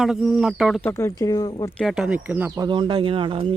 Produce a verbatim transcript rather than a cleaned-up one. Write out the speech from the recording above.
നട്ടോടത്തൊക്കെ ഇച്ചിരി വൃത്തിയായിട്ടാണ് നിൽക്കുന്നത്. അപ്പോൾ അതുകൊണ്ടാണ് ഇങ്ങനെ നടാൻ.